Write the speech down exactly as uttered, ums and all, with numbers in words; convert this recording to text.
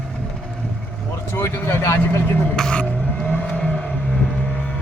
കുറച്ച് പോയിട്ടൊന്നുമില്ല, രാജി കളിക്കുന്നില്ല.